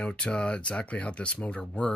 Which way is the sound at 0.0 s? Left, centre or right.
Left.